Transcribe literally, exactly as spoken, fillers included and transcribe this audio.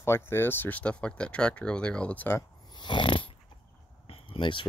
Like this or stuff like that tractor over there all the time. Makes for